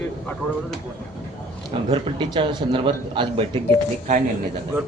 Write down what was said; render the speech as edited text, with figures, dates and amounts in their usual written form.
आठवड्यामध्ये रिपोर्ट. घरपट्टीच्या संदर्भात आज बैठक घेतली, काय निर्णय झाला?